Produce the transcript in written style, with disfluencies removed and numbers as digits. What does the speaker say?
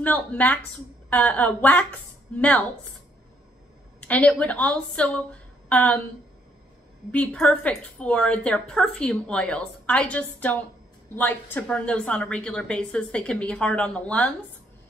Melt Max Wax Melts, and it would also be perfect for their perfume oils. I just don't like to burn those on a regular basis. They can be hard on the lungs.